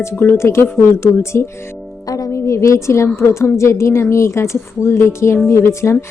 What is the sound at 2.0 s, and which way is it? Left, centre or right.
Music, left.